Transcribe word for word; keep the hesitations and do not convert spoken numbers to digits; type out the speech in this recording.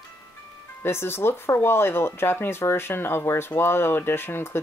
This is Look for Wally, the Japanese version of Where's Waldo edition, includes